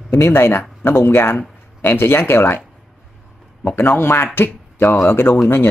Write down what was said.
Cái miếng đây nè, nó bung ra em sẽ dán keo lại. Một cái nón Matrix, trời ơi cái đuôi nó nhìn.